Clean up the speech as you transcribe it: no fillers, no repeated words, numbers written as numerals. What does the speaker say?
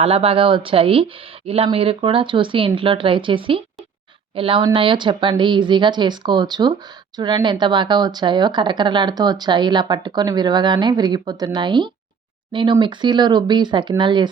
బాగా వచ్చాయి. ఇలా మీరు కూడా చూసి ఇంట్లో ట్రై చేసి ఎలా ఉన్నాయో చెప్పండి. ఈజీగా చేసుకోవచ్చు. చూడండి ఎంత బాగా వచ్చాయో, కరకరలాడుతూ వచ్చాయి. ఇలా పట్టుకొని విరవగానే విరిగిపోతున్నాయి. నేను మిక్సీలో రుబ్బి సకినాలు.